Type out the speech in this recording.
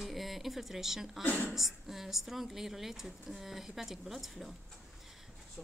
Infiltration are strongly related to hepatic blood flow.